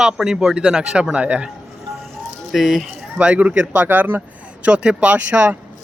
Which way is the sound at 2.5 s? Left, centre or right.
Centre.